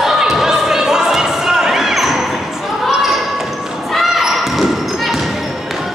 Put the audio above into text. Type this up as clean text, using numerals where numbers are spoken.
Basket, basket side.